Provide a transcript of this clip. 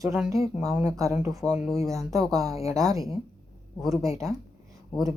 చూడండి, మామూలుగా కరెంటు పోల్లు ఇదంతా ఒక ఎడారి ఊరు బయట. ఊరు.